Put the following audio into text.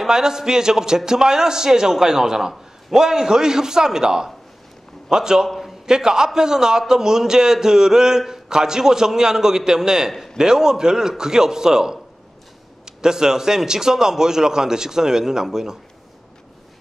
Y-B의 제곱 Z-C의 제곱까지 나오잖아. 모양이 거의 흡사합니다. 맞죠? 그러니까 앞에서 나왔던 문제들을 가지고 정리하는 거기 때문에 내용은 별 그게 없어요. 됐어요. 쌤이 직선도 한번 보여주려고 하는데 직선이 왜 눈에 안 보이나?